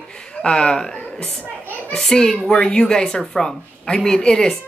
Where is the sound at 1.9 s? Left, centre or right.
Centre.